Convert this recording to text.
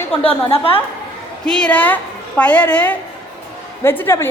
கொண்டு வரணும். என்னப்பா? கீரை, பயறு, வெஜிடபிள்.